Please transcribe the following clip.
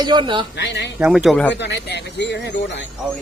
ยนต์เหรอ ไหนไหน ยังไม่จบเลยครับ ตัวไหนแตกไปชี้ให้ดูหน่อย